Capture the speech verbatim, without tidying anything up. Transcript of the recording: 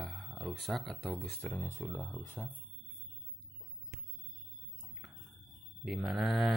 rusak atau boosternya sudah rusak, dimana.